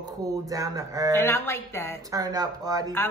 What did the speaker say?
Cool, down to earth. And I like that. Turn up party. I